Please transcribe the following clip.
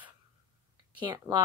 Can't